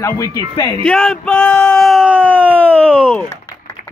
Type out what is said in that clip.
La Wikipedia. ¡Tiempo!